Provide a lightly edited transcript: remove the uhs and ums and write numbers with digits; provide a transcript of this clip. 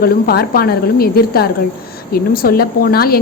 பார்ப்பானர்களும் எதிர்த்தார்கள். இன்னும் சொல்லப்போனால்.